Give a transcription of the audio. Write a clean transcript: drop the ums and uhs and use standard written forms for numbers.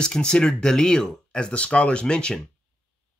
Is considered dalil, as the scholars mention.